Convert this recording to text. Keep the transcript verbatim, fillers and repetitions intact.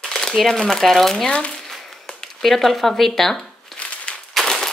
Πήραμε μακαρόνια, πήρα το ΑΒ.